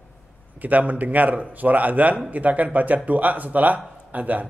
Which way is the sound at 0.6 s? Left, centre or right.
Right.